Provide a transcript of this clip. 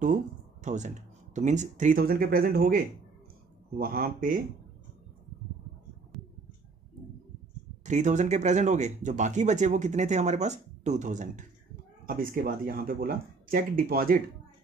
2000। तो मीन्स 3000 के प्रेजेंट हो गए, वहाँ पे 3000 के प्रेजेंट हो गए, जो बाकी बचे वो कितने थे हमारे पास? 2000। अब इसके बाद यहाँ पे बोला चेक डिपॉजिट।